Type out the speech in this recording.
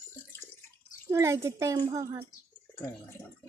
เมื่อไหร่จะเต็มพ่อครับ ใกล้แล้วครับ